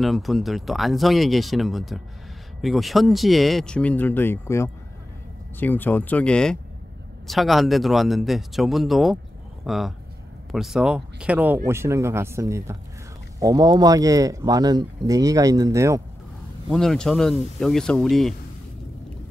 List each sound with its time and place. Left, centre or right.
0.0 s speech: centre
16.6 s speech: centre